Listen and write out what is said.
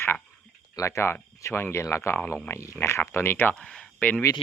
ครับ แล้วก็ช่วงเย็นเราก็เอาลงมาอีกนะครับ ตัวนี้ก็เป็นวิธี